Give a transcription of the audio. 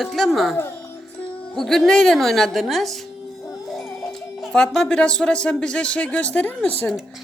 Mı? Bugün neyle oynadınız? Fatma, biraz sonra sen bize şey gösterir misin?